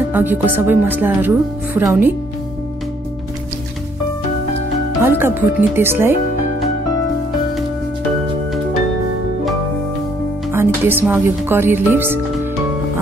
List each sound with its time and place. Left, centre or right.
0.1 s speech: centre
5.0 s speech: centre
10.5 s speech: centre